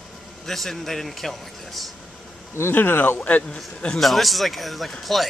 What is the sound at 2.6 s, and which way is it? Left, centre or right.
Speech, left.